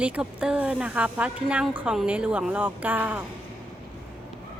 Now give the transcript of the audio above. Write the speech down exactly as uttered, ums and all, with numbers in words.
ลิคอปเตอร์นะคะ พระที่นั่งของในหลวงรเก้า